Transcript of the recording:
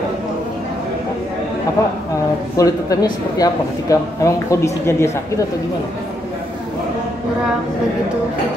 Apa quality time-nya seperti apa ketika emang kondisinya dia sakit atau gimana? Kurang begitu fit.